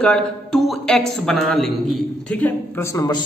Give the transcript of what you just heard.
2x बना लेंगी। ठीक है, प्रश्न नंबर।